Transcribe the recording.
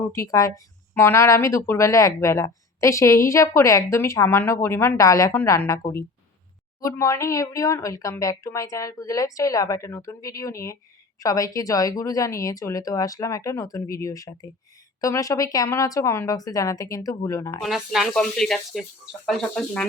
রুটি খায়, মনা আর আমি দুপুরবেলা একবেলা। তাই সেই হিসাব করে একদমই সামান্য পরিমাণ ডাল এখন রান্না করি। Good morning everyone, welcome back to my channel Puja lifestyle. আবার একটা নতুন ভিডিও নিয়ে সবাইকে জয়গুরু জানিয়ে চলে তো আসলাম একটা নতুন ভিডিওর সাথে। তোমরা সবাই কেমন আছো কমেন্ট বক্সে জানাতে কিন্তু ভুলো না। ওনার স্নান কমপ্লিট আজকে, সকাল সকাল স্নান।